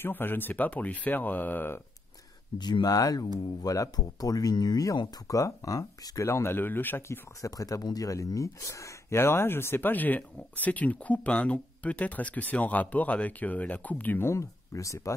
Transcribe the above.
Enfin, je ne sais pas, pour lui faire du mal, ou voilà, pour lui nuire en tout cas, hein, puisque là on a le chat qui s'apprête à bondir et l'ennemi. Et alors là, je sais pas, c'est une coupe, hein, donc peut-être est-ce que c'est en rapport avec la Coupe du Monde, je sais pas.